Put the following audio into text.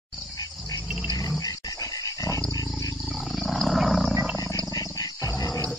(no speech)